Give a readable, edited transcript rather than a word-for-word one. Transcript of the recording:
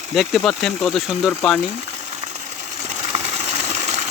দেখতে পাচ্ছেন কত সুন্দর পানি।